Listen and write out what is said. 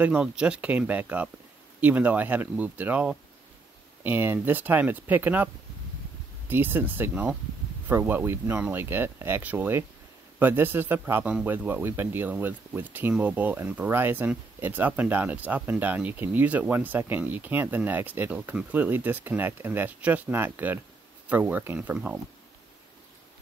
Signal just came back up, even though I haven't moved at all. And this time it's picking up decent signal for what we normally get, actually. But this is the problem with what we've been dealing with with T-Mobile and Verizon. It's up and down, it's up and down. You can use it one second, you can't the next. It'll completely disconnect, and that's just not good for working from home.